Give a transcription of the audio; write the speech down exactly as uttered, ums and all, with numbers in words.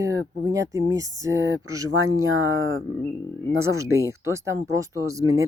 Поміняти місце проживання назавжди, хтось там просто змінити.